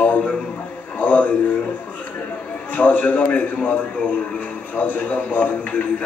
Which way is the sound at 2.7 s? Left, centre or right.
Left.